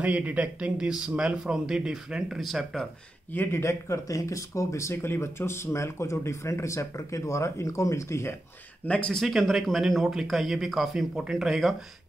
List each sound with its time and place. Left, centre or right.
0.0 s speech: right; by 2.9 s centre
3.3 s speech: left
8.8 s speech: centre
9.2 s speech: centre